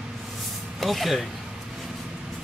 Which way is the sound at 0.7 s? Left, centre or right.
Centre.